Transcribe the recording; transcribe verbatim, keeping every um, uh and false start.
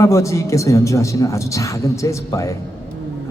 할아버지께서 연주하시는 아주 작은 재즈바에.